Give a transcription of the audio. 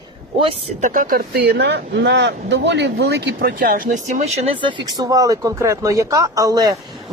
Ось така картина на доволі великій протяжності. Ми ще не зафіксували конкретно яка, але.